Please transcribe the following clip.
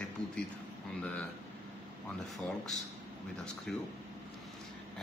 I put it on the forks with a screw.